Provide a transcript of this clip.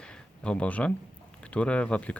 w oborze, które w aplikacji.